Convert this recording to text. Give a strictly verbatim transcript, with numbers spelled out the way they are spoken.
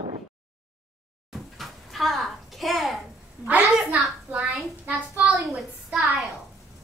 Ta can. That's not flying, that's falling with style.